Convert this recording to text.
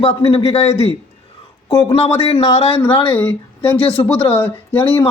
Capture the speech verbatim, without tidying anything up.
बातमी नेमकी काय आहे ती. कोकणामध्ये नारायण राणे त्यांचे सुपुत्र यांनी.